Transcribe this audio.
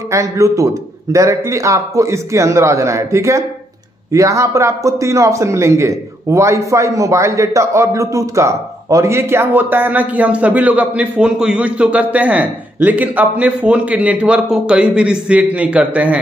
And Bluetooth. Directly आपको इसके अंदर आ जाना है, ठीक है। यहाँ पर आपको तीन ऑप्शन मिलेंगे, wifi, mobile data और ब्लूटूथ का। और ये क्या होता है ना कि हम सभी लोग अपने फ़ोन को यूज तो करते हैं, लेकिन अपने फ़ोन के नेटवर्क को कहीं भी रीसेट नहीं करते हैं।